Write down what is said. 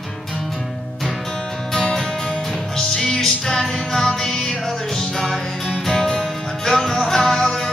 I see you standing on the other side. I don't know how the